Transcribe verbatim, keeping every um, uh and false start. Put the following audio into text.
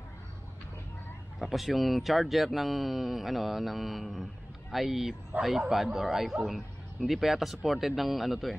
Tapos yung charger ng ano ng i iPad or iPhone, hindi pa yata supported ng ano to eh.